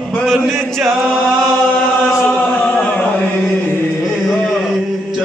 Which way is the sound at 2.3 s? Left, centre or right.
Left.